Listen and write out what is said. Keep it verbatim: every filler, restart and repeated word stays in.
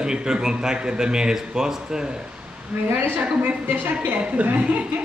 Me perguntar que é da minha resposta. Melhor deixar comer que deixar quieto, né?